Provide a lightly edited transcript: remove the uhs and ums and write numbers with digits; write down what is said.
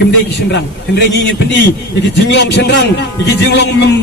Kim dei ki shynrang. Hynrei ngi ngin pyni ïa ki jinglong shynrang, ïa ki jinglong